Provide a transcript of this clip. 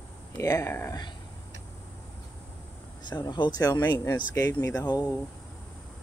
Yeah. So the hotel maintenance gave me the whole